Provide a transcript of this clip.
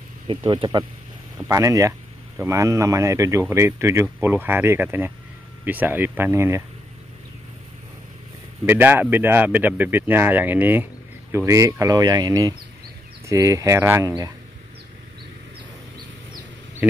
Itu cepat kepanen ya. Cuman namanya itu Juhri 70 hari katanya bisa dipanen ya. Beda bibitnya, yang ini Juhri, kalau yang ini si Herang ya. Ini.